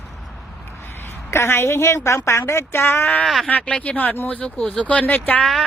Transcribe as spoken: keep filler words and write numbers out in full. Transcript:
ก็ให้เฮงๆปังๆได้จ้าหักและคิดฮอดหมู่สุขุสุคนได้จ้า